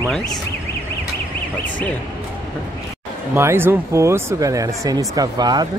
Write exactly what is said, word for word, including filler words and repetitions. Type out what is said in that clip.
Mas pode ser. Mais um poço, galera, sendo escavado.